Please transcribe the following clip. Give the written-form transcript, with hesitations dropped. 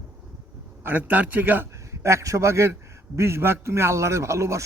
আরে তার থেকে 100 ভাগের 20 ভাগ তুমি আল্লাহরে ভালোবাসো।